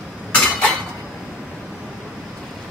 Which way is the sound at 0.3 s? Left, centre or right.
Centre.